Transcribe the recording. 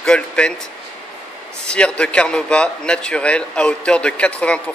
Gold Paint, cire de carnauba naturelle à hauteur de 80%.